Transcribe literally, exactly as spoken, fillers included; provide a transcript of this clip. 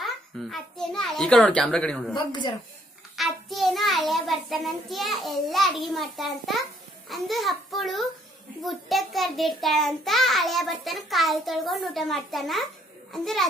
ಅತ್ತೇನೋ ಹಳೆ ಈ ಕಡೆ ನೋಡಿ, ಕ್ಯಾಮ್ರಾ ಕಡೆ ನೋಡಿ. ಅತ್ತೇನೋ ಹಳೆ ಬರ್ತಾನಂತ ಎಲ್ಲ ಅಡಿಗೆ ಮಾಡ್ತಾಳಂತ. ಅಂದು ಹಪ್ಪಳು ಬುಟ್ಟ ಕರ್ದಿರ್ತಾಳಂತ. ಹಳೆಯ ಬರ್ತಾನ, ಕಾಲು ತೊಳ್ಕೊಂಡು ಊಟ ಮಾಡ್ತಾನ. ಅಂದ್ರೆ.